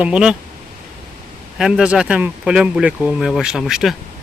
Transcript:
Bunu hem de zaten polen bloku olmaya başlamıştı.